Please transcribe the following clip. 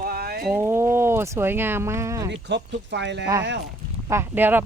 โอ้ สวยงามมาก อันนี้ครบทุกไฟแล้ว ไปเดี๋ยวเรา